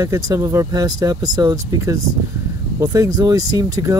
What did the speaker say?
At some of our past episodes because, well, things always seem to go.